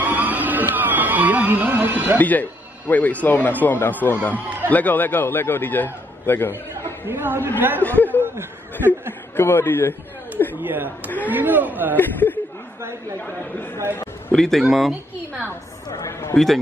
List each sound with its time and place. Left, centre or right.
0.0 s music: right
2.1 s a man's voice: left
7.1 s speech: right
7.8 s speech: left
8.2 s chuckle: right
9.4 s a man's voice: left
10.5 s speech: right
12.0 s a man's voice: left
14.3 s speech: centre
15.9 s speech: left